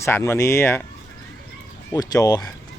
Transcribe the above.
สันวันนี้ฮะ อุ้ยโจ